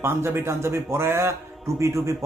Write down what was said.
পাঞ্জাবি টাঞ্জাবি পরায়া, টুপি টুপি।